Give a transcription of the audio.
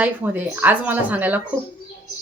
लाईफमध्ये आज मला सांगायला खूप.